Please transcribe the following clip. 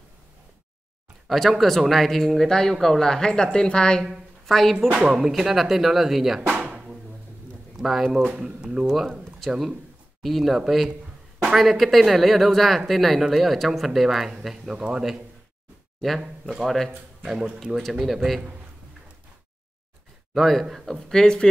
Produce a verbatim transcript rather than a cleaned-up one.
Ở trong cửa sổ này thì người ta yêu cầu là hãy đặt tên file. File input của mình khi đã đặt tên nó là gì nhỉ? Bài một lúa chấm inp. File này, cái tên này lấy ở đâu ra? Tên này nó lấy ở trong phần đề bài. Đây, nó có ở đây nhé, nó có ở đây, bài một lúa chấm inp. Rồi phía, phía.